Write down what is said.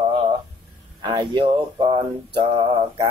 Ayo kanca.